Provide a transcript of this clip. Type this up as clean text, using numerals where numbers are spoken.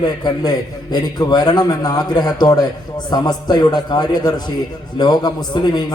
ലേക്കല്ലേ എനിക്ക് വരണമെന്ന ആഗ്രഹത്തോടെ സമസ്തയുടെ കാര്യദർശി ലോക മുസ്ലിമീങ്ങൾ.